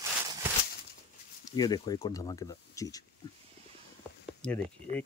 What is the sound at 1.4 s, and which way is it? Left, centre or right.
Speech, centre.